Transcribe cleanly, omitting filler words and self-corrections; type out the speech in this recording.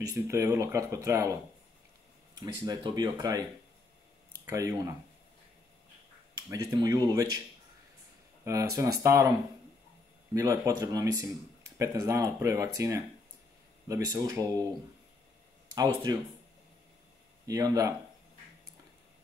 Međutim, to je vrlo kratko trajalo. Mislim da je to bio kraj juna. Međutim, u julu već sve na starom. Bilo je potrebno, mislim, 15 dana od prve vakcine da bi se ušlo u Austriju. I onda